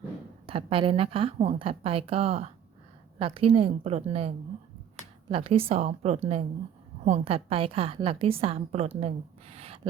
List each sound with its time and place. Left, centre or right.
0.4 s a woman's voice: centre